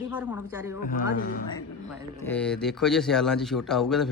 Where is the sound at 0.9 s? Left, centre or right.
Left.